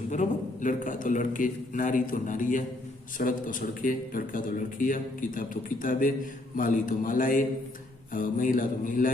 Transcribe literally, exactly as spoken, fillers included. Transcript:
બરોબર? લડકા તો લડકે, નારી તો નારિયા, સડક તો સડકે, લડકા તો લડકિયા, કિતાબ તો કિતાબે, માલી તો માલાએ, મહિલા તો મહિલા.